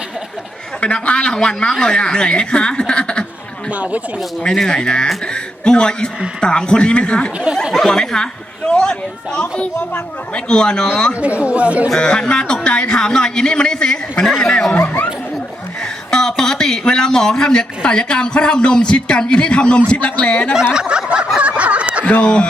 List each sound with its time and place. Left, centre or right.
0.8 s a man's voice: centre
3.7 s speech: right
4.4 s a man's voice: centre
7.5 s speech: centre
7.9 s a man's voice: centre
11.2 s speech: right
11.9 s a man's voice: centre
14.7 s speech: left
16.1 s a man's voice: centre
20.7 s a sound: centre
22.2 s a man's voice: centre